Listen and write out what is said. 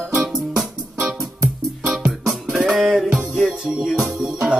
But don't let it get to you.